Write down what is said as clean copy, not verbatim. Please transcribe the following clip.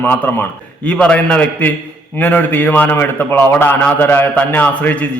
മാത്രമാണ്. ഈ പറയുന്ന വ്യക്തി ഇങ്ങനെ ഒരു തീരുമാനമെടുത്തപ്പോൾ അവിടെ അനാഥരായ തന്നെ ആശ്രയിച്ച്